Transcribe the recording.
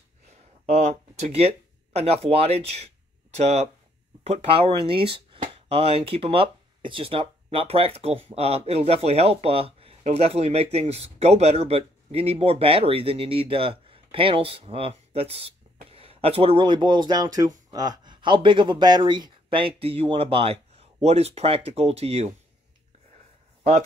to get enough wattage to put power in these and keep them up. It's just not practical. It'll definitely help. It'll definitely make things go better, but you need more battery than you need panels. That's what it really boils down to. How big of a battery bank do you want to buy? What is practical to you? If